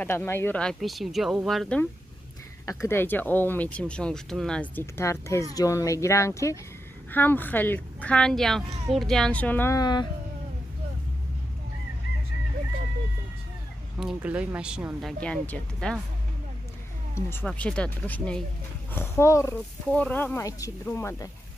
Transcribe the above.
Ман ёро ай пеши уҷа овардам, акда иҷа ов метимшон, гуфтум, наздиктар тез ҷон мегиранд, ки ҳам хел кандиян хурдияншона. Гулои машинондагиан иҷа да. Инуш вообще да друшней хор пор ҳамаи чи друмада.